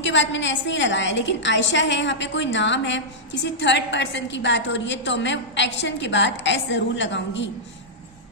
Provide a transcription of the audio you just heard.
के बाद मैंने एस नहीं लगाया, लेकिन आयशा है, यहाँ पे कोई नाम है, किसी थर्ड पर्सन की बात हो रही है, तो मैं एक्शन के बाद एस ज़रूर लगाऊंगी।